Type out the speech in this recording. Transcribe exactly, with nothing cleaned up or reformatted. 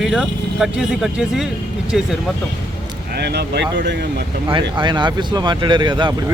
Video cut చేసి cut చేసి ఇచ్చేసారు మొత్తం. ఆయన బయట మా తమ్ముడే. ఆయన ఆయన ఆఫీస్లో మాట్లాడారు కదా అప్పుడు.